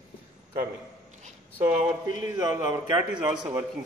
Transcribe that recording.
Coming. So our pill is also, our cat is also working.